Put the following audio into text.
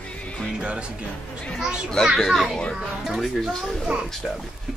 The queen got us again. That dirty whore. Somebody hears you say that, they'll like stab you.